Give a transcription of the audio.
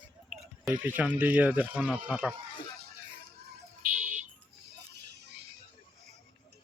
এই পিছন দিকে দেখুন আপনারা।